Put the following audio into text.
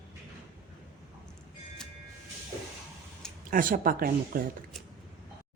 अशा पाकळ्या मोकळ्या होतात.